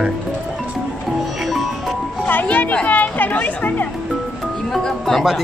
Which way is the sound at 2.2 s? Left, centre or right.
Left.